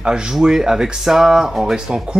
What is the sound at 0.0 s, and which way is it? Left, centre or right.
Speech, right.